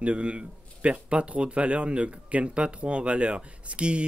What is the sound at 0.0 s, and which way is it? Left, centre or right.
Speech, right.